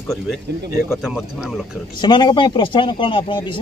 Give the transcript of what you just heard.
କରିବେ, ଏ କଥା ମଧ୍ୟ ଆମେ ଲକ୍ଷ୍ୟ ରଖିଛୁ। ସେମାନଙ୍କ ପାଇଁ ପ୍ରୋତ୍ସାହନ କ'ଣ ଆପଣଙ୍କ?